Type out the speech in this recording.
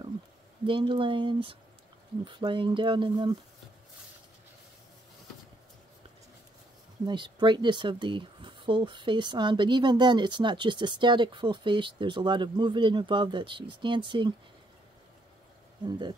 Dandelions and flying down in them. Nice brightness of the full face on, but even then it's not just a static full face. There's a lot of movement involved that she's dancing, and the